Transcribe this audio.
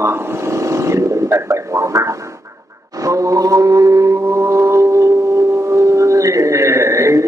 Yietc daaih baengh muangx hnangv. Ôi,